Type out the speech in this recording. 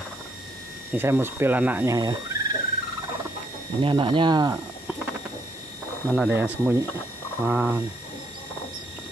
Ini saya mau spill anaknya ya. Ini anaknya mana dia sembunyi? Mana?